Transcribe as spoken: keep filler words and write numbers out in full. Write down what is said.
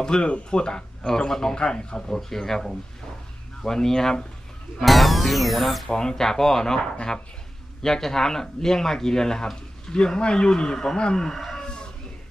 อำเภอโพธิ์ตาก โอเค จังหวัดหนองคายครับ โอเคครับผม วันนี้นะครับ มารับซื้อหนูนะของจ่าป้อเนาะนะครับ อยากจะถามนะเลี้ยงมากี่เดือนแล้วครับ เลี้ยงมาอยู่นี่ประมาณ